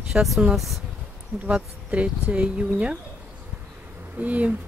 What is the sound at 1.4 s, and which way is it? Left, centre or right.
Speech, centre.